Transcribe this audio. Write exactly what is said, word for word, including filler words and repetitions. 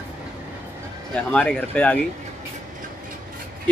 ये हमारे घर पे आ गई।